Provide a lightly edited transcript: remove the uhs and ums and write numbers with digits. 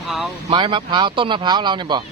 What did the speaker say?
ไม้มะพร้าวต้นมะพร้าวเราเนี่ยบอก